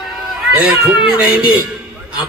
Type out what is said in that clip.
네, 국민의힘이.